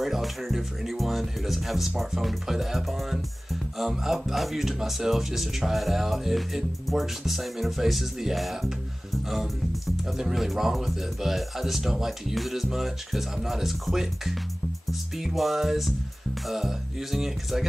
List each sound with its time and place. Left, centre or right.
0.0 s speech: centre
10.0 s speech: centre